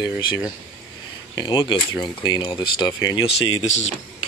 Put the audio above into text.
Layers here. And we'll go through and clean all this stuff here, and you'll see this is